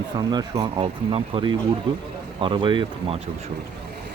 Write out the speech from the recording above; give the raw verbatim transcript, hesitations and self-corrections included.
İnsanlar şu an altından parayı vurdu. Arabaya yatırmaya çalışıyorlar.